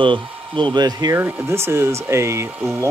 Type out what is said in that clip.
A little bit here. This is a